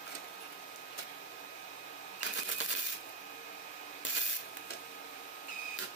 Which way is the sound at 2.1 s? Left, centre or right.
Left.